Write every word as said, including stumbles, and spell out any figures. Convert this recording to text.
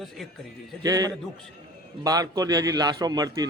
એક કરી રહી છે, જેનું મને દુઃખ છે. બાળકોની હજી લાશો મળતી.